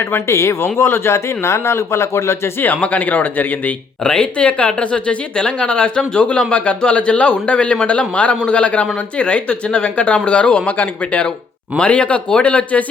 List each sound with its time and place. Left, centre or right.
0.0 s a man's voice: left
2.8 s a man's voice: left
4.0 s a man's voice: centre